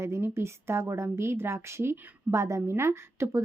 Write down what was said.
ಇದ್ದೀನಿ. ಪಿಸ್ತಾ, ಗೋಡಂಬಿ, ದ್ರಾಕ್ಷಿ, ಬಾದಾಮಿನ ತುಪ್ಪದ.